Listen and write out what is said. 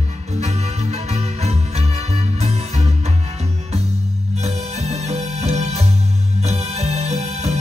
(no speech)